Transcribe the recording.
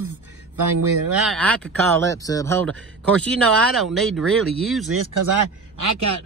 thing with it. I could call up sub. Hold on. Of course, you know, I don't need to really use this because I got